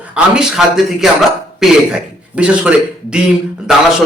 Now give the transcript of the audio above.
আমিষ খাদ্য থেকে আমরা পেয়ে থাকি, বিশেষ করে ডিম, দানাশস্য।